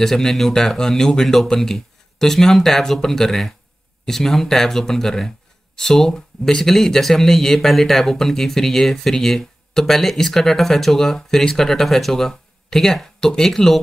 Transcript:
जैसे हमने new window open की, तो इसमें हम टैब्स ओपन कर रहे हैं, इसमें हम टैब्स ओपन कर रहे हैं। सो बेसिकली जैसे हमने ये पहले टैब ओपन की, फिर ये, फिर ये, तो पहले इसका डाटा फैच होगा, फिर इसका डाटा फैच होगा, ठीक है। तो एक लो